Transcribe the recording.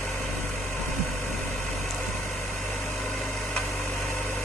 (no speech)